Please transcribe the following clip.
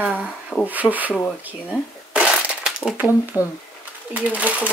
O frufru aqui, né? O pumpum. E eu vou